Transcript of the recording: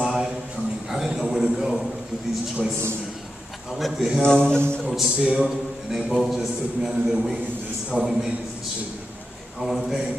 I mean, I didn't know where to go with these choices. I went to him, Coach Steele, and they both just took me under their wing and just helped me make this decision. I want to thank